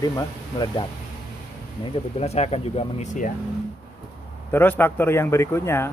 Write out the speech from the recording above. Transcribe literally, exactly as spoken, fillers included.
meledak. Ini kebetulan saya akan juga mengisi ya. Terus faktor yang berikutnya.